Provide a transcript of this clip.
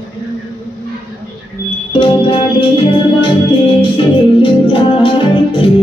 गाड़ी।